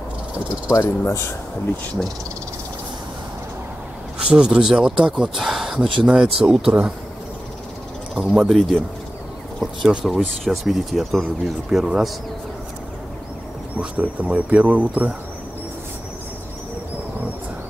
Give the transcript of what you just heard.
Этот парень наш личный. Что ж, друзья, вот так вот начинается утро в Мадриде. Вот все, что вы сейчас видите, я тоже вижу первый раз, потому что это мое первое утро. Вот.